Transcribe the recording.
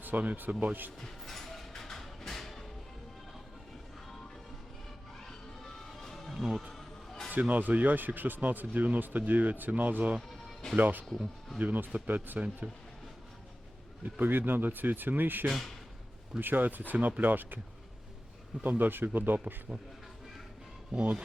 Самі все бачите. Ну, от. Ціна за ящик 16,99, ціна за пляшку 95 центів. Відповідно до цієї ціни ще включається ціна пляшки. Ну, там далі вода пішла. От.